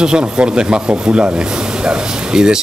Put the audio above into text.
Esos son los cortes más populares. Claro. Y.